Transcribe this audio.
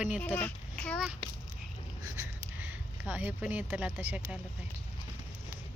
पण येतं. खावा. का हे पण येतं आता शिकायला बाहेर.